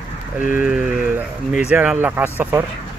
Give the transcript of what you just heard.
الميزان هلق على الصفر.